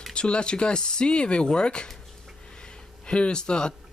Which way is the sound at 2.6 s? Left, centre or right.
Left.